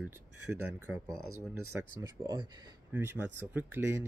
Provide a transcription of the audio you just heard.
Für deinen Körper. Also wenn du sagst zum Beispiel, oh, ich will mich mal zurücklehnen,